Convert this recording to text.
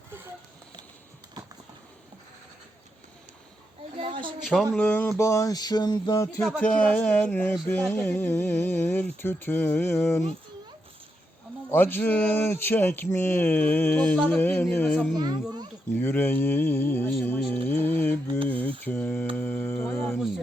Çamlığın başında tüter bir tütün. Acı çekmeyenin yüreği bütün.